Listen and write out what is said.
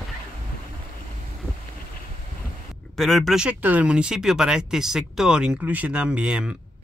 Pero el proyecto del municipio para este sector incluye también